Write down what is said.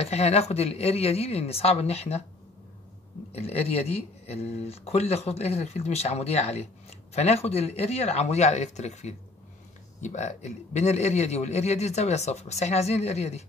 لكن إحنا هناخد ال area دي لأن صعب ان إحنا ال area دي كل خطوط ال electric field مش عموديه عليها، فناخد ال area العموديه على ال electric field. يبقى بين ال area دي وال area دي الزاوية صفر، بس إحنا عايزين ال area دي.